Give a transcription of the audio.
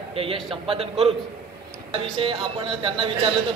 हे यश संपादन करूच. याविषयी आपण त्यांना विचारलं तर.